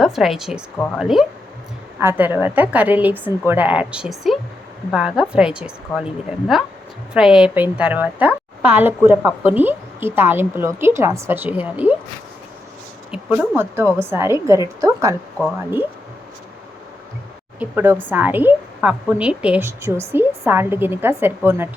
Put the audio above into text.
Fry చేసుకోవాలి. ఆ తర్వాత కర్రీ లీవ్స్ని కూడా యాడ్ చేసి బాగా ఫ్రై చేసుకోవాలి. ఈ విధంగా ఫ్రై అయిపోయిన తర్వాత పాలకూర పప్పుని ఈ తాలింపులోకి ట్రాన్స్ఫర్ చేయాలి. ఇప్పుడు మొత్తం ఒకసారి గరిటతో కలుపుకోవాలి. ఇప్పుడు ఒకసారి పప్పుని టేస్ట్ చూసి సాల్ట్ గినక సరిపోనట్లు.